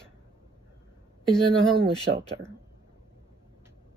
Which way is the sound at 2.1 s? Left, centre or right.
Right.